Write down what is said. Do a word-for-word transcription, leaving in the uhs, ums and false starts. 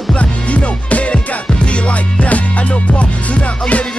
Black, you know, it ain't got to be like that. I know Paul, so now I'm ready to.